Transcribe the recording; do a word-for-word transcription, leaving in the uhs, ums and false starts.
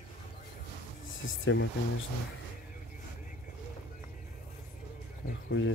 Система, конечно. Охуеть.